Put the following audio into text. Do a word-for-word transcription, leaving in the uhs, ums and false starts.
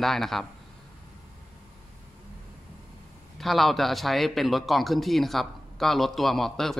ได้นะครับ ถ้าเราจะใช้เป็นรถกองเคลื่อนที่นะครับ ก็ลดตัวมอเตอร์ไฟ